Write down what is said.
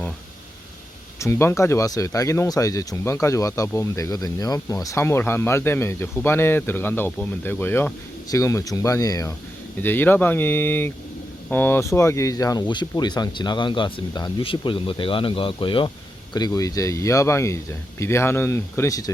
중반까지 왔어요. 딸기 농사 이제 중반까지 왔다 보면 되거든요. 뭐 3월 한 말 되면 이제 후반에 들어간다고 보면 되고요. 지금은 중반이에요. 이제 1하방이 수확이 이제 한 50% 이상 지나간 것 같습니다. 한 60% 정도 돼가는 것 같고요. 그리고 이제 2하방이 이제 비대하는 그런 시점.